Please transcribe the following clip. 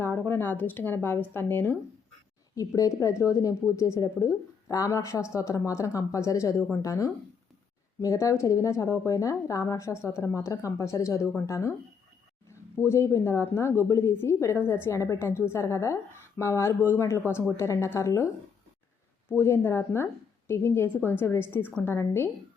రావడం కూడా నా అదృష్టంగానే భావిస్తాను నేను. ఇప్పుడైతే ప్రతిరోజు నేను పూజ చేసేటప్పుడు రామరక్షా స్తోత్రం మాత్రం కంపల్సరీ చదువుకుంటాను. మిగతావి చదివినా చదవకపోయినా రామరక్షా స్తోత్రం మాత్రం కంపల్సరీ చదువుకుంటాను. పూజ అయిపోయిన తర్వాత గొబ్బిలు తీసి పిడకలు తెరిచి ఎండబెట్టాను, చూసారు కదా. మా వారు భోగి మంటల కోసం కొట్టారండి ఆ కర్రలు. పూజ అయిన తర్వాత టిఫిన్ చేసి కొంచెం రెస్ట్ తీసుకుంటానండి.